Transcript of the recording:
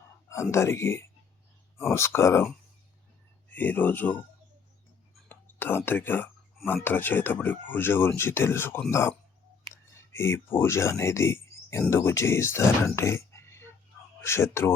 అందరికీ నమస్కారం. ఈరోజు తాంత్రిక మంత్రచేతబడి పూజ గురించి తెలుసుకుందాం. ఈ పూజ అనేది ఎందుకు చేయిస్తారంటే శత్రువు.